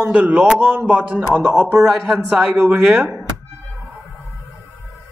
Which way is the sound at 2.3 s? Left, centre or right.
Centre.